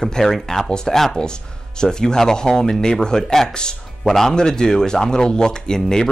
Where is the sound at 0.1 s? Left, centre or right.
Centre.